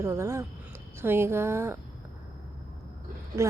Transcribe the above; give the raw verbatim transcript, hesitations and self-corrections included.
ಇರೋದಲ್ಲ. ಸೊ ಈಗ.